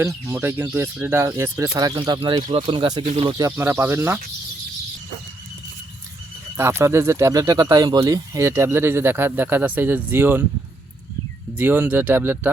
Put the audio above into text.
মোটেই কিন্তু স্প্রে ছাড়া কিন্তু আপনারা এই পুরাতন গাছে কিন্তু লতি আপনারা পাবেন না। তা আপনাদের যে ট্যাবলেটের কথা আমি বলি, এই যে ট্যাবলেট, এই যে দেখা যাচ্ছে, এই যে জিওন যে ট্যাবলেটটা।